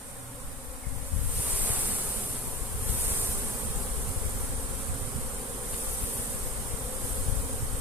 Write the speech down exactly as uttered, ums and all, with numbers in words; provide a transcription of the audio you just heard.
(no speech)